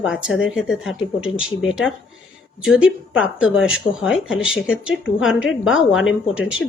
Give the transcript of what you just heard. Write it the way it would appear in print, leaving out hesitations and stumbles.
বাচ্চাদের ক্ষেত্রে 30 potency better. যদি প্রাপ্তবয়স্ক হয় তাহলে সেক্ষেত্রে 200 বা 1 M potency.